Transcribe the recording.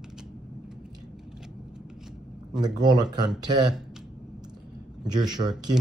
N'Golo Kante, Joshua.